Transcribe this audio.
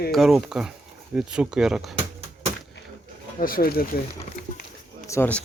Коробка від цукерок. А що йде ти? Царська.